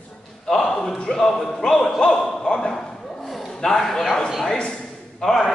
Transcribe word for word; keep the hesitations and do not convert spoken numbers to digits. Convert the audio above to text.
Oh, we'll, oh, we'll throw it. Whoa, calm down. Not, well, that was nice. All right.